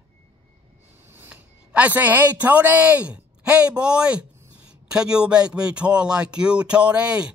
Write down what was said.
I say, hey, Tony! Hey, boy! Can you make me tall like you, Tony?